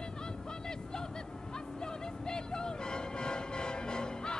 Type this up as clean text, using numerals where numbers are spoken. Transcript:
Anfaller slottet! Han slår i spillrom!